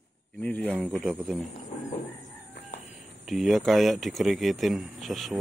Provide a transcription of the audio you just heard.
Ini yang aku dapat ini. Dia kayak dikerikitin sesuatu.